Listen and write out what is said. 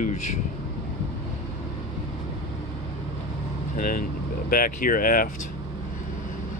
Huge. And then back here aft,